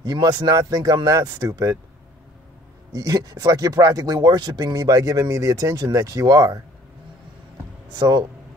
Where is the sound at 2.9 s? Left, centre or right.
Right.